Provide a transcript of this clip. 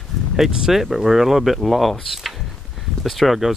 Hate to say it, but we're a little bit lost. This trail goes